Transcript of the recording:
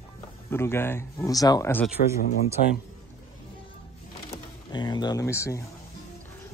Little guy was out as a treasure hunt one time. And let me see.